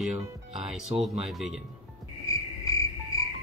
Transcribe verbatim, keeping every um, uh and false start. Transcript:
I sold my Viggen.